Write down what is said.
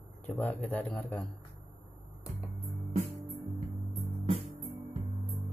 Coba kita dengarkan.